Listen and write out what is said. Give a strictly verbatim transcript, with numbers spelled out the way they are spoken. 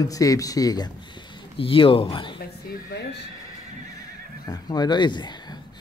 Szépségem. Jó van. Szépbe is. Majd a izé.